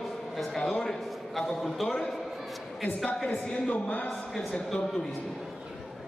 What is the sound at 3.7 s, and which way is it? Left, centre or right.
Speech, left.